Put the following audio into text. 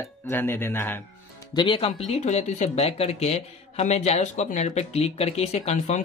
रहने देना है। जब ये कंप्लीट हो जाए तो इसे बैक करके हमें जायरोस्कोप नर पर क्लिक करके इसे कंफर्म।